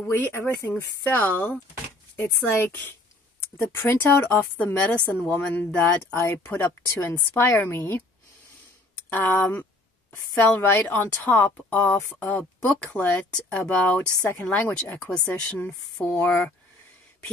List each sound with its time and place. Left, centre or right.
0.2 s a woman's voice: left
9.1 s a woman's voice: left